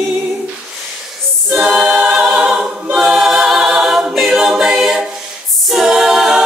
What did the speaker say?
Sama milomeye.